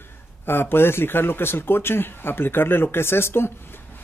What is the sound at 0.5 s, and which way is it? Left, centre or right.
Speech, left.